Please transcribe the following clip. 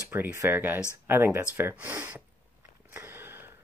Pretty fair, guys. I think that's fair.